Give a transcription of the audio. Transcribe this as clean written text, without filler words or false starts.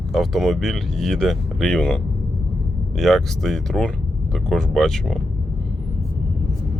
Автомобіль їде рівно. Як стоїть руль, також бачимо.